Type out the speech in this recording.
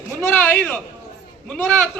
305, 310.